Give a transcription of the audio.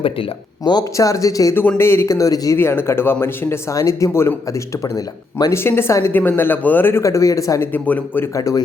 പറ്റില്ല. Mock charge ചെയ്തുകൊണ്ടേയിരിക്കുന്ന ഒരു ജീവിയാണ് കടുവ. മനുഷ്യന്റെ സാന്നിധ്യം പോലും അത് ഇഷ്ടപ്പെടുന്നില്ല. മനുഷ്യന്റെ സാന്നിധ്യം എന്നല്ല, വേറൊരു കടുവയുടെ സാന്നിധ്യം പോലും ഒരു കടുവ.